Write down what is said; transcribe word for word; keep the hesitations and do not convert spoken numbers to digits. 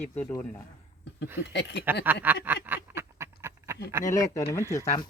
ลิปตัวโดนเหรอ ในเลขตัวนี้มันถือสาม